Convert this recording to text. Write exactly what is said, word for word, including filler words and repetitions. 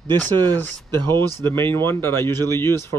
This is the hose, the main one that I usually use for